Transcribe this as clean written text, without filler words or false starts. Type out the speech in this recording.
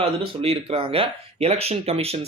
சொல்லியிருக்கிறாங்க election commission.